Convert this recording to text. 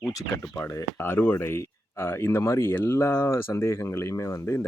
பூச்சி கட்டுப்பாடு, அறுவடை, இந்த மாதிரி எல்லா சந்தேகங்களையுமே வந்து இந்த